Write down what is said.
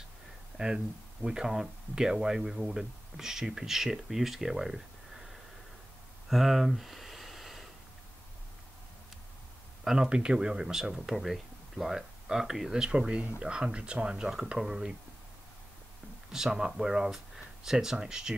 And we can't get away with all the stupid shit that we used to get away with. And I've been guilty of it myself. There's probably 100 times I could probably sum up where I've said something stupid.